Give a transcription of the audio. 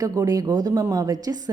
இருக்கக்கூடிய கோதுமை மாவு வச்சு.